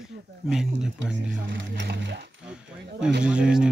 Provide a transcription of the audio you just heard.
མིན་འདི་པ་འདི།